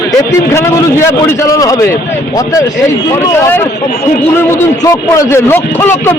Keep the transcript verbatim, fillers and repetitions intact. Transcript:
এতিমখানাগুলো কীভাবে পরিচালনা হবে? অতএব সেই জন্য শকুনের মতন চোখ পড়েছে লক্ষ লক্ষ।